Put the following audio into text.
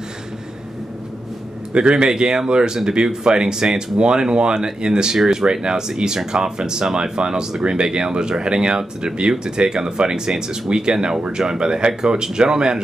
The Green Bay Gamblers and Dubuque Fighting Saints 1-1 in the series right now. It's the Eastern Conference semifinals. The Green Bay Gamblers are heading out to Dubuque to take on the Fighting Saints this weekend. Now we're joined by the head coach and general manager